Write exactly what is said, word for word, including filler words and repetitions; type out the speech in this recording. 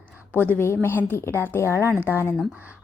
പൊതുവെ മെഹന്തി ഇടാത്തയാളാണ് താനെന്നും.